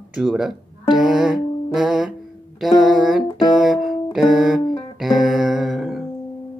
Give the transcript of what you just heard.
2 ဘၣ် တန် တန် တန် တန် တန်။